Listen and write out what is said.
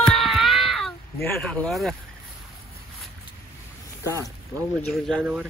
Ne anahtarı? Ta, var mı canavarı?